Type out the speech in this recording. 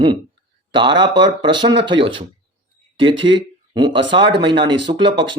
હું તારા પર પ્રસન્ન થયો છું, તેથી હું અષાઢ મહિનાની શુક્લ પક્ષ.